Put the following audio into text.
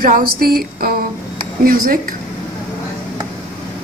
Browse the music.